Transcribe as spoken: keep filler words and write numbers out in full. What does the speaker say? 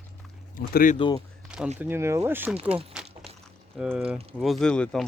Три до Антоніни Олещенко. Е, возили там.